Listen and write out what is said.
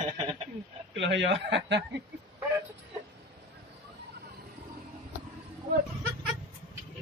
Keloyoran.